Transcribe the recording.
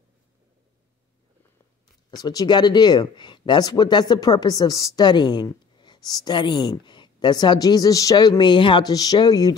That's what you got to do. That's the purpose of studying. Studying. That's how Jesus showed me how to show you.